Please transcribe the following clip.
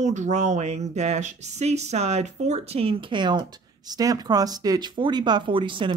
Drawing dash Seaside 14 count stamped cross stitch 40 by 40 centimeters.